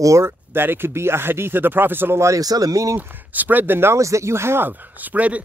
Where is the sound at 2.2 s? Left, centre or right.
Right.